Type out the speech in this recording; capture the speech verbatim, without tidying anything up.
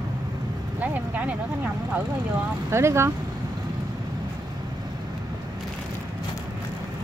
Lấy thêm cái này nữa Khánh Ngọc thử coi vừa không? Thử đi con.